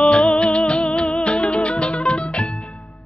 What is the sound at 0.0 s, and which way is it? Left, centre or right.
Music, left.